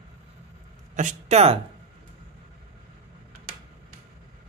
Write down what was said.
Star.